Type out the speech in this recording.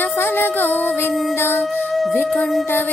ఫల గోవింద వికుంఠ.